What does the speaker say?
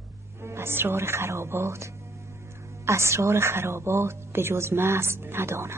اسرار خرابات، اسرار خرابات به جز مست ندانم.